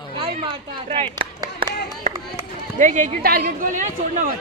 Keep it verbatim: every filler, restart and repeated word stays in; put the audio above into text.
नहीं मारता। राइट। देख एक ही टारगेट को लेना, छोड़ना मत।